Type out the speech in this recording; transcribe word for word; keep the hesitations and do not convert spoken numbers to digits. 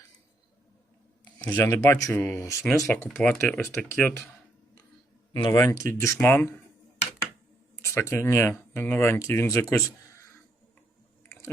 Я не бачу смысла купувати ось такий от новенький дішман. Кстати, ні, не новенький, він з якось.